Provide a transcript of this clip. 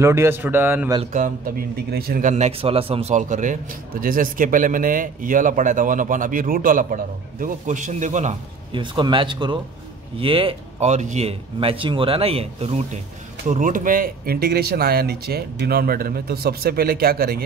Hello dear student, welcome. तभी integration का next वाला सम सॉल्व कर रहे हैं। तो जैसे इसके पहले मैंने ये वाला पढ़ा था 1 अपॉन, अभी रूट वाला पढ़ा रहा हूँ। देखो क्वेश्चन देखो ना, ये इसको मैच करो, ये और ये मैचिंग हो रहा है ना, ये तो रूट है। तो रूट में इंटीग्रेशन आया नीचे डिनोमिनेटर में। तो सबसे पहले क्या करेंगे?